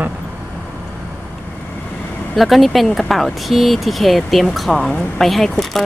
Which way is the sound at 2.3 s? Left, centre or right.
Centre.